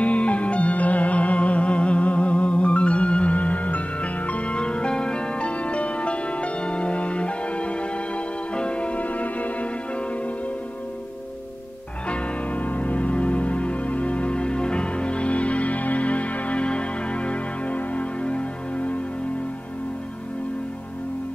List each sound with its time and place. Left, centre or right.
0.0 s music: left
12.1 s music: left